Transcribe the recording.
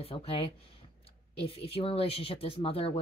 Okay? If you're in a relationship, this mother